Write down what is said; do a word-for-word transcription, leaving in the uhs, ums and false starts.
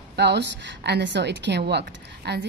B I O S, and so it can work. And